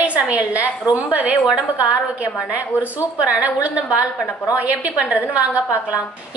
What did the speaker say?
சமையல்ல ரொம்பவே உடம்புக்கு ஆரோக்கியமான ஒரு சூப்பரான உளுந்தம்பால் பண்ண போறோம். எப்படி பண்றதுன்னு வாங்க பார்க்கலாம்.